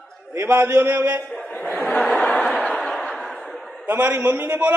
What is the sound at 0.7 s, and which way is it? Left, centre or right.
Speech, right.